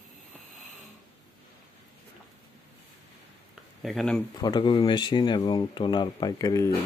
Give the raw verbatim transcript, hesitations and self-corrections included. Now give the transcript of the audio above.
এখানে photocopy machine এবং toner পাইকারি।